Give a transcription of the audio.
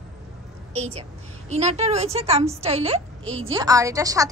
এই যে ইনারটা রয়েছে কাম স্টাইলে, এই যে। আর এটার সাথে।